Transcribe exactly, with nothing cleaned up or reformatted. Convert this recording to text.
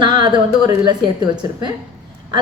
நான் அதை வந்து ஒரு இதில் சேர்த்து வச்சுருப்பேன்.